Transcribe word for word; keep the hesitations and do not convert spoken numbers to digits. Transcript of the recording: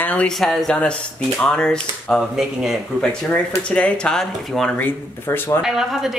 Annalise has done us the honors of making a group itinerary for today. Todd, if you want to read the first one. I love how the